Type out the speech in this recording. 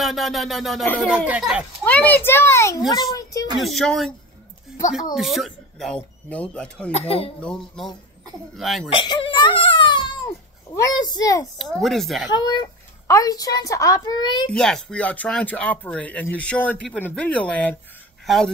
No, no, no, no, no, no, no, no. What are we doing? What are we doing? You're showing. No, no, I told you, no, no, no language. No! What is this? What is that? How are we trying to operate? Yes, we are trying to operate, and you're showing people in the video land how to.